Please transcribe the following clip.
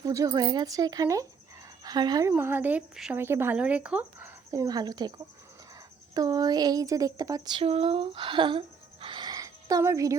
পুজো হয়ে গেছে এখানে। হর হর মহাদেব, সবাইকে ভালো রেখো, তুমি ভালো থেকো। তো এই যে দেখতে পাচ্ছ, তো আমার ভিডিও।